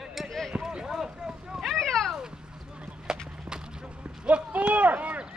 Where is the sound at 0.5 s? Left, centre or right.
Centre.